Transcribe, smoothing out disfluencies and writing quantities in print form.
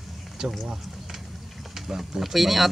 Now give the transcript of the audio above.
ចូល បាទពូ ពីនេះអត់។